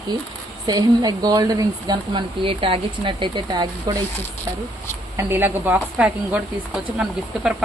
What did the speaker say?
Same like gold rings కనుక మనకి ఏ tag ఇచ్చినట్టయితే ట్యాగ్ కూడా ఇచ్చిస్తారు. అండ్ ఇలాగ బాక్స్ ప్యాకింగ్ కూడా తీసుకోవచ్చు మన గిఫ్ట్.